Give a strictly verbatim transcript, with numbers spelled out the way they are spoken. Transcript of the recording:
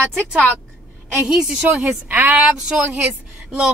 TikTok, and he's just showing his abs, showing his little.